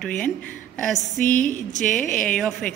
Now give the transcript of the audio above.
To n C j A of x.